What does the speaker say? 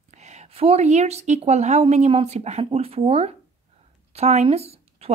4 years equal how many months؟ يبقى هنقول 4 times.